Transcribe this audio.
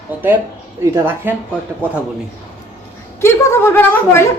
অতএব এটা রাখেন, কয়েকটা কথা বলি। কি কথা বলবেন? আমার ভয়।